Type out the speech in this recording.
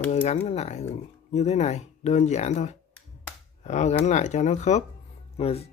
Mọi người gắn nó lại như thế này, đơn giản thôi. Đó, gắn lại cho nó khớp.